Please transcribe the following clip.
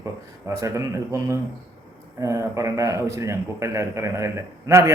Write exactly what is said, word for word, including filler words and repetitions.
ഇപ്പോൾ വാസേട്ടൻ ഇതിപ്പോൾ ഒന്ന് പറയേണ്ട ആവശ്യമില്ല, ഞങ്ങൾക്കൊക്കെ എല്ലാവർക്കും അറിയണതല്ലേ. എന്നാൽ അറിയാം.